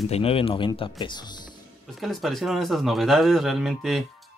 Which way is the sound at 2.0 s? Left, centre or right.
Centre.